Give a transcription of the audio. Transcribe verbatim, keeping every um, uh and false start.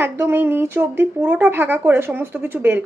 একদম এই নিচ অবধি পুরোটা ফাঁকা করে সমস্ত কিছু বের।